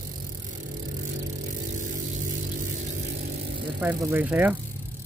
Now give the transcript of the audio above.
Yes, fine pa ba yun sa'yo?